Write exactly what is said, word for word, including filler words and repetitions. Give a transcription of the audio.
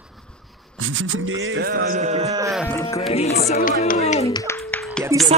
Yay, Yeah. You did so good. You